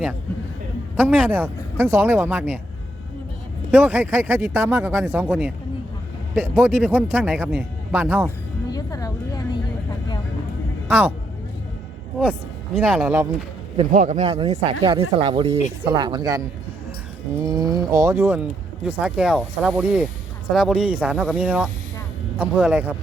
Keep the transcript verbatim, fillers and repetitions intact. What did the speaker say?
เนี่ย ทั้งแม่เนี่ยทั้งสองเลยว่ามากเนี่ย หรือว่าใครใครใครติดตามมากกว่ากันสองคนเนี่ย เป็นปกติเป็นคนช่างไหนครับนี่บ้านเฮา หนูอยู่สระบุรีอันนี้อยู่สระแก้วค่ะ อ้าว โอ้มีหน้าเหรอเราเป็นพ่อกับแม่ตอนนี้สระแก้วนี่สระบุรีสระเหมือนกัน อืมอ๋ออยู่อั่นอยู่สระแก้วสระบุรีสระบุรีอีสานเท่ากับมีเนาะ จ้ะ อำเภออะไรครับ